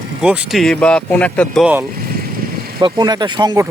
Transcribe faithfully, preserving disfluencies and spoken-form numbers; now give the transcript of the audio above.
গোষ্ঠী বা কোনো একটা দল বা কোনো একটা সংগঠন।